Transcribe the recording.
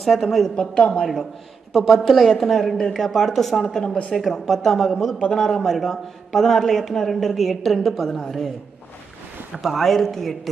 சேர்த்தோம்னா இது 10ஆக மாறிடும். இப்போ 10ல் எத்தனை 2 இருக்குது? அப்போ அடுத்த ஸ்தானத்தை நம்ம சேர்க்குறோம். 10ஆம் ஆகும்போது 16ஆக மாறிடும். 16ல் எத்தனை 2 இருக்குது? 8 2 16. அப்போ 1008.